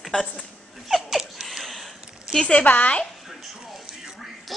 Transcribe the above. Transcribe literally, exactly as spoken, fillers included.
Disgusting. Can you say bye?